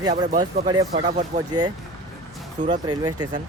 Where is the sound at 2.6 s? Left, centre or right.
Right.